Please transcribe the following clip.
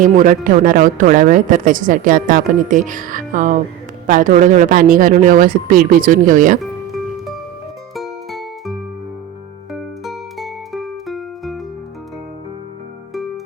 हे मुरत ठेवणार आहोत थोडा वेळ. तर त्याच्यासाठी आता आपण इथे थोडं थोडं पाणी घालून व्यवस्थित पीठ भिजवून घेऊया.